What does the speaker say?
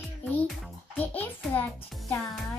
Det är för att där.